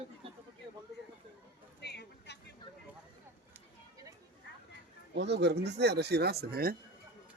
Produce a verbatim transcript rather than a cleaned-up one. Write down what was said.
অজগর কিন্তু চেহারা শিব আছে, হ্যাঁ।